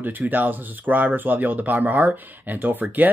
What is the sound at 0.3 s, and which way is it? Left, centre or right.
Speech, right.